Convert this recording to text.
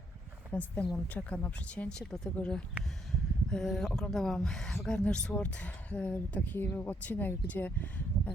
Penstemon czeka na przycięcie, dlatego że oglądałam w Gardener's World taki odcinek, gdzie